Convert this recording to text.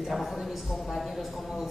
El trabajo de mis compañeros como